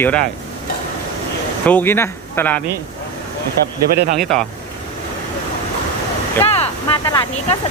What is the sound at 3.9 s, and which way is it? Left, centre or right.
Speech, right.